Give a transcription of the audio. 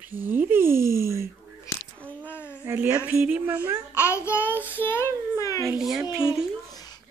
Petey. Alia Petey, Mama? Alia Petey?